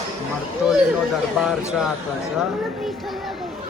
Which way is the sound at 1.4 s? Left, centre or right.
Centre.